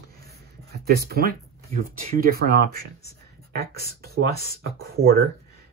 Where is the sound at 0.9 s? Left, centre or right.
Right.